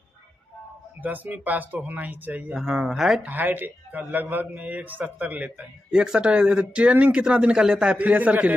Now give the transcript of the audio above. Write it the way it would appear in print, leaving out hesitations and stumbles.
10वीं पास तो होना ही चाहिए। हाँ, हाइट? हाइट लगभग में 170 लेता है। 170। ट्रेनिंग कितना दिन का लेता है फ्रेशर के लिए?